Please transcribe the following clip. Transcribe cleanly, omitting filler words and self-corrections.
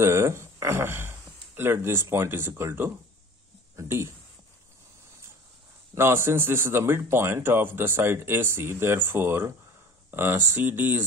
Let this point is equal to D. Now, since this is the midpoint of the side AC, therefore CD is